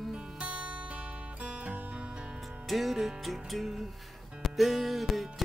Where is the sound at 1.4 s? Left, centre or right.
Right.